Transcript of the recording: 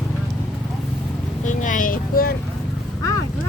เป็นไงเพื่อน อ้าว